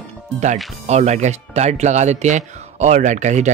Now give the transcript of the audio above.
Dirt. All right guys, dirt लगा देते हैं। All right guys,